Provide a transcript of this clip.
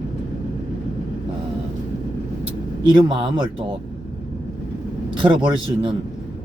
이런 마음을 또 털어버릴 수 있는.